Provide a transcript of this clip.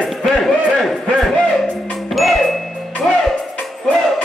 Vem, vem, vem.